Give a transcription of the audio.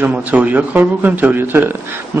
ما تئوریا کار بکنیم. تئوریات.